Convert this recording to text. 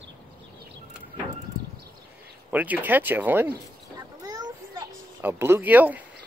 What did you catch, Evelyn? A blue fish. A bluegill?